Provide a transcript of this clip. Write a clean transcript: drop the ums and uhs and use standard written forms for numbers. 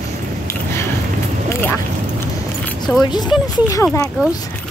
But yeah. So we're just gonna see how that goes.